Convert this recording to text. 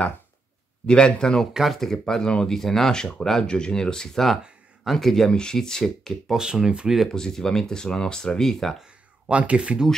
Diventano carte che parlano di tenacia, coraggio, generosità, anche di amicizie che possono influire positivamente sulla nostra vita, o anche fiducia.